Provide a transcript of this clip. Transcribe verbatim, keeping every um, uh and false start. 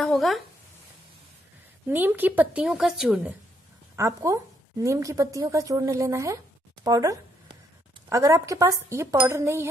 होगा नीम की पत्तियों का चूर्ण। आपको नीम की पत्तियों का चूर्ण लेना है, पाउडर। अगर आपके पास ये पाउडर नहीं है।